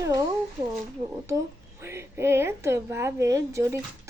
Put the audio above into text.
ওতপ্রোতভাবে জড়িত।